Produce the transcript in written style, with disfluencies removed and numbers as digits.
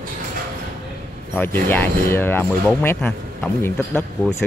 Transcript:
Rồi chiều dài thì là 14 m ha. Tổng diện tích đất của sử.